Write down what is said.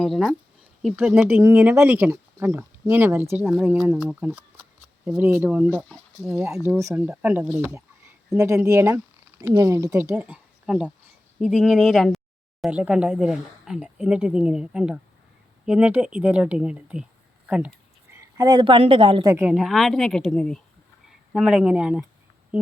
ഇടണം. ഇപ്പം എന്നിട്ട് ഇങ്ങനെ വലിക്കണം. കണ്ടോ? ഇങ്ങനെ വലിച്ചിട്ട് നമ്മളിങ്ങനെ നോക്കണം, എവിടെയെങ്കിലും ഉണ്ടോ, ലൂസുണ്ടോ. കണ്ടോ? ഇവിടെ ഇല്ല. എന്നിട്ട് എന്ത് ചെയ്യണം? ഇങ്ങനെ എടുത്തിട്ട് കണ്ടോ, ഇതിങ്ങനെ ഈ രണ്ട് കണ്ടോ, ഇത് രണ്ട് കണ്ടോ. എന്നിട്ട് ഇതിങ്ങനെ കണ്ടോ, എന്നിട്ട് ഇതിലോട്ട് ഇങ്ങനെ ദേ കണ്ടോ. അതായത് പണ്ട് കാലത്തൊക്കെയാണ് ആടിനെ കെട്ടുന്നത് നമ്മളെങ്ങനെയാണ്?